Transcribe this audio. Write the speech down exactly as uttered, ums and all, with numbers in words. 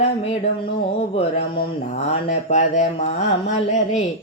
மிடும் நூபுரமும் நாண பத மாமலரை.